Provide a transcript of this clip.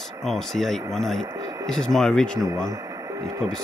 RC818. This is my original one. You've probably